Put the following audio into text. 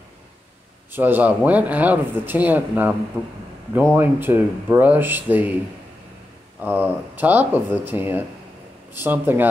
So as I went out of the tent and I'm going to brush the top of the tent, something I